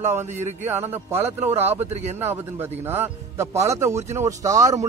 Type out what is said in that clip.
வந்து இருக்கு. ஆனா அந்த பழத்துல ஒரு ஆபத்து இருக்கு. என்ன ஆபத்துன்னு பாத்தீங்கன்னா, இந்த பழத்தை உரிச்சுன்னா ஒரு ஸ்டார் முள்.